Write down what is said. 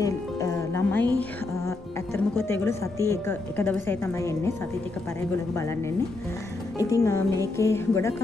ළමයි ඇත්තටම කිව්වොත් ඒගොල්ලෝ සතියේ එක දවසයි තමයි එන්නේ. සතියට එකපාරයි ඒගොල්ලෝ බලන්න එන්නේ. ඉතින් මේකේ ගොඩක්.